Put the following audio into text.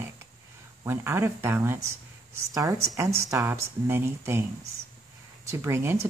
When out of balance, starts and stops many things. To bring into